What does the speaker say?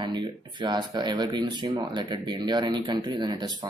And if you ask a evergreen stream, let it be India or any country, then it is from.